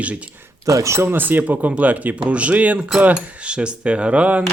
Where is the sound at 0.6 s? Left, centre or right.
Right.